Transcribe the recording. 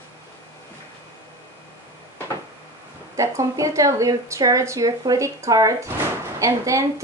The computer will charge your credit card and then